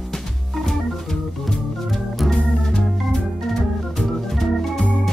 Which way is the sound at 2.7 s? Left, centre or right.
Centre.